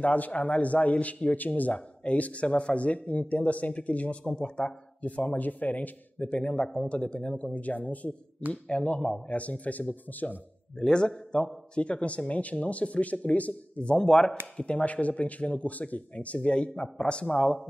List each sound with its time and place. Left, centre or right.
0.0 s a man's voice: left
4.3 s a man's voice: centre
5.3 s a man's voice: left
6.4 s a man's voice: left
6.9 s a man's voice: left
7.5 s a man's voice: left
9.4 s a man's voice: left
10.8 s a man's voice: left
14.6 s a man's voice: left